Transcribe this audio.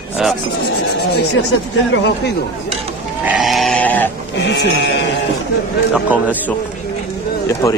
Aqa-wem ha ssuq. Iḥuriyen.